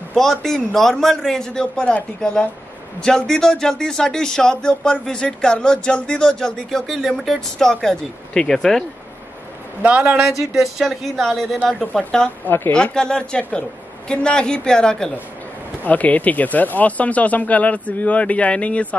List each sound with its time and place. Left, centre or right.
0.1 s speech: centre
9.8 s a man's voice: centre
10.2 s speech: centre
12.4 s speech: left
12.7 s speech: centre
15.8 s speech: centre